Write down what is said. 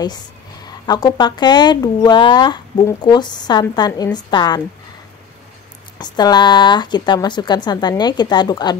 Aku pakai 2 bungkus santan instan. Setelah kita masukkan santannya, kita aduk-aduk.